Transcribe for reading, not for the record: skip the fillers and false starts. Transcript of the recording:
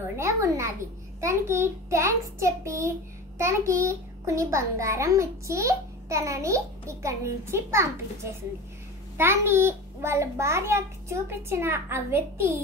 ఉన్నది. తనకి thanks చెప్పి తనకి కొన్ని బంగారం ఇచ్చి తనని ఇక్కడి నుంచి పంపించేసింది. దాన్ని వాళ్ళ భార్యకి చూపించిన ఆ వ్యక్తి.